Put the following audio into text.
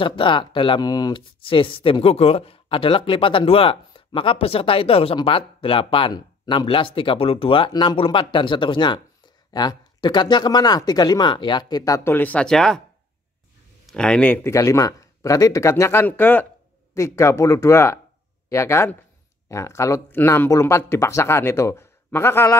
Peserta dalam sistem gugur adalah kelipatan 2. Maka peserta itu harus 4, 8, 16, 32, 64 dan seterusnya. Ya, dekatnya kemana? 35 ya, kita tulis saja. Nah, ini 35. Berarti dekatnya kan ke 32 ya kan? Ya, kalau 64 dipaksakan itu. Maka kalau